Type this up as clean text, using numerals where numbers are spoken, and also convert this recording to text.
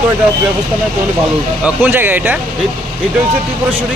এটা ব্যবস্থা নেয় তাহলে ভালো হবে। কোন জায়গায় এটা? এটা হচ্ছে ত্রিপুরেশ্বরী।